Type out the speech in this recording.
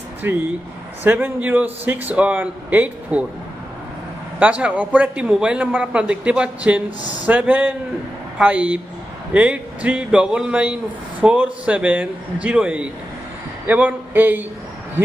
3706184। তাছাড়া অপর একটি মোবাইল নাম্বার আপনারা দেখতে পাচ্ছেন 7583994708। এবং এই।